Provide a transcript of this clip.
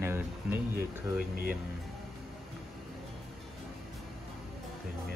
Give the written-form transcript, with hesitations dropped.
នៅនេះយើងឃើញមាន